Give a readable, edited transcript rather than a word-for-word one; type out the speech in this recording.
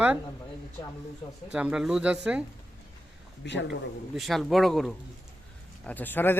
Number, এই যে চাম লুজ আছে। চামড়া লুজ আছে। বিশাল বড় গরু। বিশাল বড় গরু। আচ্ছা, সরাই।